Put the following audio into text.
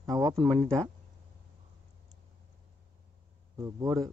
நான் ஓப்பன் பண்ணிட்டேன். போர்டு.